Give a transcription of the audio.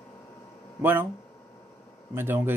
Bueno, me tengo que